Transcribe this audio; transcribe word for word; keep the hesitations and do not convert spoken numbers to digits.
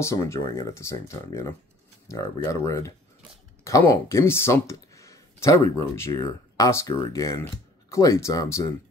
Also enjoying it at the same time, you know? All right, we got a red. Come on, give me something. Terry Rozier, Oscar again, Klay Thompson.